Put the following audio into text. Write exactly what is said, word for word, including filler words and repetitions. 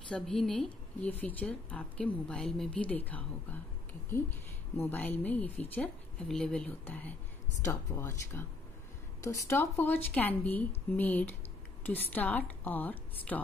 सभी ने ये फीचर आपके मोबाइल में भी देखा होगा, क्योंकि मोबाइल में ये फीचर अवेलेबल होता है स्टॉप वॉच का। तो stop watch can be made to start or stop.